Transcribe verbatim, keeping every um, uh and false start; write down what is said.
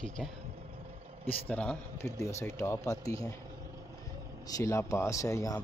ठीक है। इस तरह फिर देवसाई टॉप आती है, शिला पास है यहाँ।